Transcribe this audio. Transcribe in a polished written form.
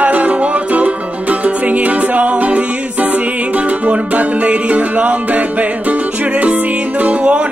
On a warm cold, singing songs he used to sing. One about the lady in the long black veil. Should have seen the warning.